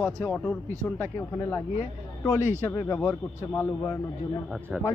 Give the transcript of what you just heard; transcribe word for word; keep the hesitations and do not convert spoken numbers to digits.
আছে, অটোর পিছনটাকে ওখানে লাগিয়ে ট্রলি হিসাবে ব্যবহার করছে মাল উবানোর জন্য। আচ্ছা।